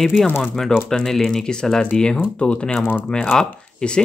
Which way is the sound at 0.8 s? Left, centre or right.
Centre.